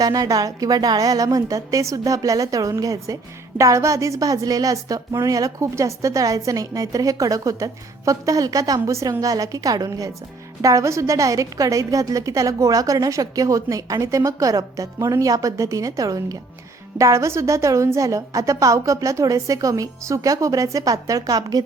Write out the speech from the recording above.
फुटाणा डाळ किंवा डाळ्याला म्हणतात, ते सुद्धा आपल्याला तळून घ्यायचे. डाळवं आधीच भाजलेलं असतं म्हणून याला खूप जास्त तळायचं नाही, नाहीतर हे कडक होतात. फक्त हलका तांबूस रंग आला की काढून घ्यायचं. डाळवंसुद्धा डायरेक्ट कढईत घातलं की त्याला गोळा करणं शक्य होत नाही आणि ते मग करपतात, म्हणून या पद्धतीने तळून घ्या. डाळवंसुद्धा तळून झालं. आता पाव कपला थोडेसे कमी सुक्या खोबऱ्याचे पातळ काप घेतले.